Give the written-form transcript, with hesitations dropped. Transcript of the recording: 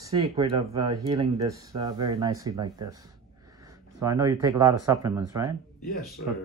Secret of healing this very nicely like this. So I know you take a lot of supplements, right? Yes, sir.